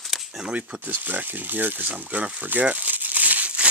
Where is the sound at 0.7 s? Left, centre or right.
Right.